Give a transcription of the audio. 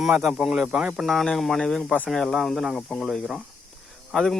அம்மா தான் பொங்கல் வைப்பாங்க. இப்போ நானும் எங்கள் மனைவி எங்கள் பசங்க எல்லாம் வந்து நாங்கள் பொங்கல் வைக்கிறோம். அதுக்கு.